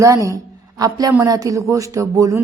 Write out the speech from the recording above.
मुलाने आपल्या मनातील गोष्ट बोलून.